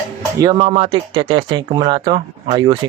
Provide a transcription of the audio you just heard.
Yung mga matik, tetesting ko muna to. Ayusin.